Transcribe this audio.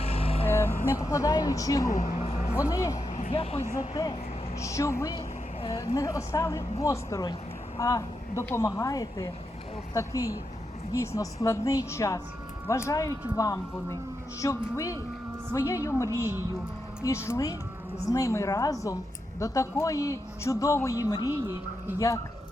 Не покладаючи рук. Вони дякують за те, що ви не остали осторонь, а допомагаєте в такий дійсно складний час. Бажають вам вони, щоб ви своєю мрією йшли з ними разом до такої чудової мрії, як